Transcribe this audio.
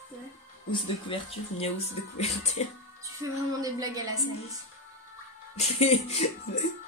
Ouais. Housse de couverture, miaousse de couverture. Tu fais vraiment des blagues à la Sally.